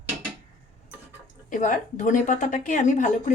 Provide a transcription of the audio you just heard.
এবার ধনে পাতাটাকে আমি ভালো করে